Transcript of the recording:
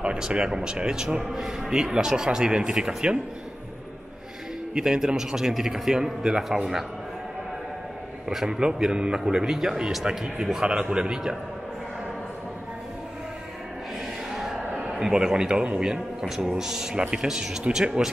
Para que se vea cómo se ha hecho. Y las hojas de identificación. Y también tenemos hojas de identificación de la fauna. Por ejemplo, vieron una culebrilla y está aquí dibujada la culebrilla. Un bodegón y todo, muy bien, con sus lápices y su estuche. O es